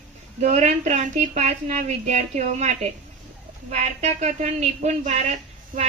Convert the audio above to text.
ધોરણ 3થી 5ના વિદ્યાર્થીઓ માટે વાર્તા કથન નિપુણ ભારત.